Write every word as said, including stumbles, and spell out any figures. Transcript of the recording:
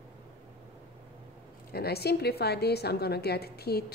And I simplify this, I'm gonna get T.